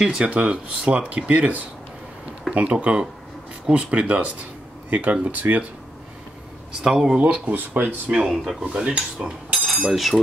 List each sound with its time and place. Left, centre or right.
0.0 s speech: centre; by 5.7 s right
6.8 s speech: centre
7.2 s speech: right
8.3 s speech: centre
8.7 s dishes: centre
9.8 s speech: centre